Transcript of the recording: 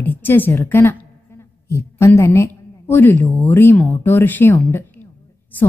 പഠിച്ച ചെറുക്കനാ. ഇപ്പം തന്നെ ഒരു ലോറിയും ഓട്ടോറിക്ഷയും ഉണ്ട്.